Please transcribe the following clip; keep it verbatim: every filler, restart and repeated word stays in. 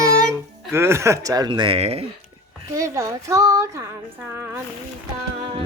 끝. 짧네. 들어서 감사합니다.